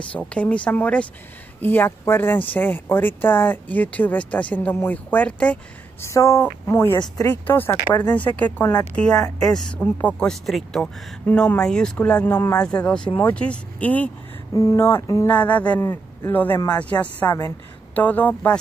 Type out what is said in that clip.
Ok, mis amores. Y acuérdense, ahorita YouTube está siendo muy fuerte, so muy estrictos. Acuérdense que con la tía es un poco estricto. No mayúsculas, no más de dos emojis y no nada de lo demás, ya saben. Todo va.